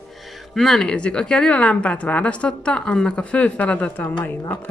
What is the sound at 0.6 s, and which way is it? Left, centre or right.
Speech, centre.